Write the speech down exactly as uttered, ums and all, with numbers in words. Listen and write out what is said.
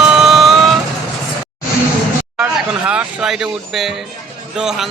এখন হাঁস রাইডে উঠবে। দোহান।